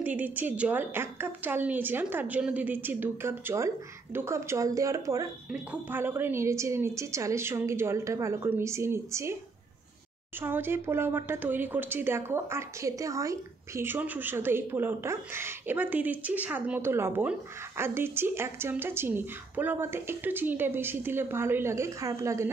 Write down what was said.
দিয়ে দিচ্ছি জল। 1 কাপ চাল নিয়েছিলাম, তার জন্য দিয়ে দিচ্ছি 2 কাপ জল। 2 কাপ জল দেওয়ার পর আমি খুব ভালো করে নেড়ে চেড়ে নিচ্ছি, চালের সঙ্গে জলটা ভালো করে মিশিয়ে নিচ্ছি। সহজেই পোলাও ভাতটা তৈরি করছি দেখো, আর খেতে হয় ভীষণ সুস্বাদু এই পোলাওটা। এবার দিয়ে দিচ্ছি স্বাদ মতো লবণ আর দিচ্ছি 1 চামচা চিনি। পোলাও ভাতে একটু চিনিটা বেশি দিলে ভালোই লাগে, খারাপ লাগে না।